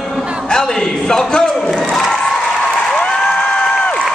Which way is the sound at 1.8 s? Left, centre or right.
Centre.